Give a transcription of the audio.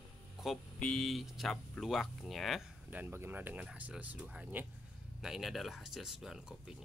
Kopi cap luwaknya dan bagaimana dengan hasil seduhannya. Nah, ini adalah hasil seduhan kopinya.